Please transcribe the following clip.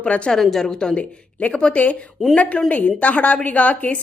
ప్రచారం జరుగుతోంది. లేకపోతే ఉన్నట్లుండి ఇంత హడావిడిగా కేసీఆర్.